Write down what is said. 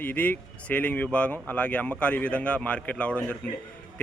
ఇది సేలింగ్ విభాగం. అలాగే అమ్మకాలు ఈ విధంగా మార్కెట్లో అవడం జరుగుతుంది.